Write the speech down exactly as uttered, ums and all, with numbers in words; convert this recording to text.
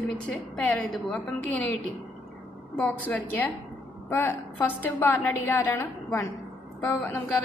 ഒരുമിച്ച് പെയർ ചെയ്ത് പോകും. അപ്പം നമുക്ക് ഇങ്ങനെ കിട്ടി. ബോക്സ് വരയ്ക്കുക. ഇപ്പോൾ ഫസ്റ്റ് ബാറിന്റെ അടിയിൽ ആരാണ്? വൺ. ഇപ്പോൾ നമുക്കറിയാം.